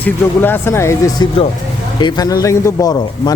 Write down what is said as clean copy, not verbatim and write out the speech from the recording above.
ছিদ্রগুলো আছে না, এই যে ছিদ্র, এই প্যানেলটা কিন্তু বড়। মানে।